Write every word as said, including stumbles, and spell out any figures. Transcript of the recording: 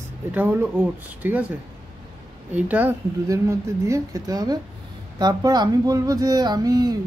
এটা হলো ওটস, ঠিক আছে? এইটা দুধের মধ্যে দিয়ে খেতে হবে। তারপর আমি বলবো যে আমি।